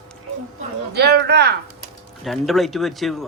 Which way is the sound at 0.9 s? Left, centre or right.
Right.